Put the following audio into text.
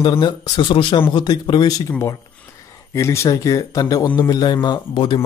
നിറഞ്ഞ ശുശ്രൂഷ മുഖത്തേക്ക് പ്രവേശിക്കുമ്പോൾ എലീശയ്ക്ക് തന്റെ ഒന്നുമില്ലായ്മ ബോധ്യമായി.